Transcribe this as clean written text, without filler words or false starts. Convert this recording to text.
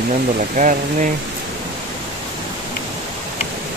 Cocinando la carne.